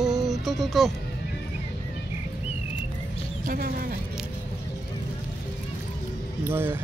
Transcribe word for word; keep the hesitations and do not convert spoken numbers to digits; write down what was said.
Go go go！翻返返嚟。唔該。